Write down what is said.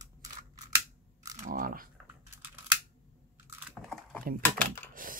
Voilà. Impeccable.